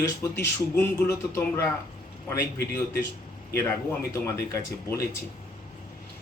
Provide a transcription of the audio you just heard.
বৃহস্পতির সুগুণগুলো তো তোমরা অনেক ভিডিওতে এর আগেও আমি তোমাদের কাছে বলেছি।